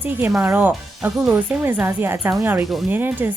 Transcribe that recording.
ကြည့်ခင်မှာတော့အခုလိုစိတ်ဝင်စားစရာအကြောင်းအရာတွေကိုအမြဲတမ်းတင်